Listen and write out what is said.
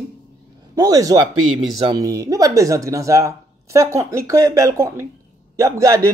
Mon rezo ap peye mezanmi. Nou pat bezwen antre nan sa. Fè kontni, kreye bèl kontni. Y ap gade.